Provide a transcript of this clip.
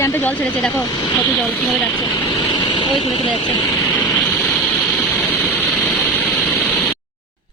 ক্যাম্পে জল ছেড়েছে, দেখো কত জল কিভাবে যাচ্ছে, ওই ঘুরে চলে যাচ্ছে।